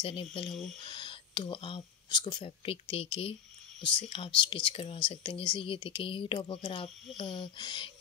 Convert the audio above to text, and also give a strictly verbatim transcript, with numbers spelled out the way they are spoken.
Reasonable हो तो आप उसको फैब्रिक दे के उससे आप स्टिच करवा सकते हैं। जैसे ये देखिए, यही टॉप अगर आप आ,